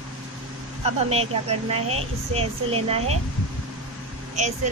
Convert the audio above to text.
अब हमें क्या करना है, इसे ऐसे लेना है, ऐसे।